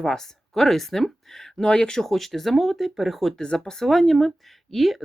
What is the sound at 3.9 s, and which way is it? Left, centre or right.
Speech, centre.